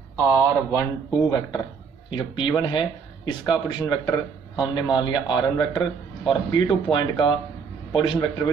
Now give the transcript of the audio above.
R12 vector. ये जो P1 है इसका पोजीशन वेक्टर हमने मान लिया R1 vector और P2 point का पोजीशन वेक्टर।